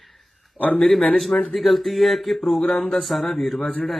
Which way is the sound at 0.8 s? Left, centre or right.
Centre.